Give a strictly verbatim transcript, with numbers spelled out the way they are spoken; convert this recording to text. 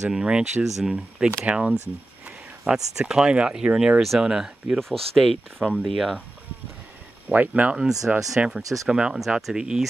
And ranches and big towns and lots to climb out here in Arizona. Beautiful state from the uh, White Mountains, uh, San Francisco Mountains out to the east.